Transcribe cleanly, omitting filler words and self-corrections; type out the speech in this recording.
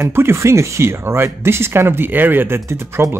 And put your finger here, all right? This is kind of the area that did the problem.